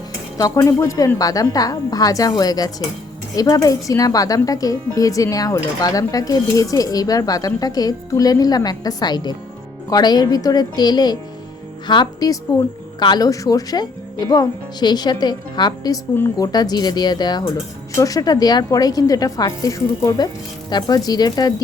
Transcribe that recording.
তখনই বুঝবেন বাদামটা ভাজা হয়ে গেছে। এভাবেই চীনা বাদামটাকে ভেজে নেওয়া হলো। বাদামটাকে ভেজে এইবার বাদামটাকে তুলে নিলাম একটা সাইডে। কড়াইয়ের ভিতরে তেলে হাফ টিস্পুন কালো সর্ষে এবং সেই সাথে হাফ টিস্পুন গোটা জিরে দিয়ে দেওয়া হলো। সর্ষেটা দেওয়ার পরেই কিন্তু এটা ফাটতে শুরু করবে। তারপর জিরেটা।